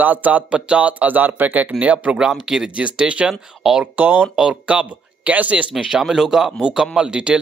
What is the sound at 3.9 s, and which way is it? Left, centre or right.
Speech, right.